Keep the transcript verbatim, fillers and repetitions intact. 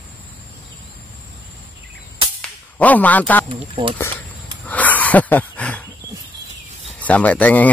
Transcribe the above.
Oh, mantap. Luput. Sampai tengeng.